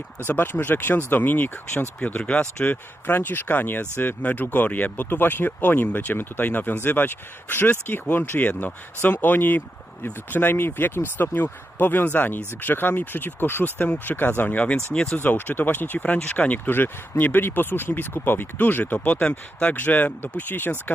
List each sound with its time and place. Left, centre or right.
0.3 s speech: left; by 2.6 s centre
2.6 s speech: left; by 15.2 s centre
15.2 s speech: left